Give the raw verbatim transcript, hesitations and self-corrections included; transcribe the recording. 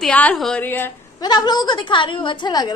तैयार हो रही है। मैं तो आप लोगों को दिखा रही हूँ, अच्छा लग रहा है।